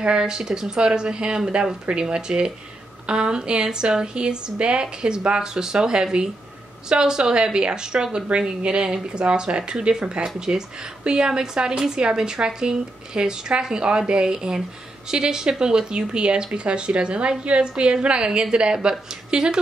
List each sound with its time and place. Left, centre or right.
0.0 s a woman's voice: centre